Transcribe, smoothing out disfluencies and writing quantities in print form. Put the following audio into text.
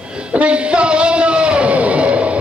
En ik val.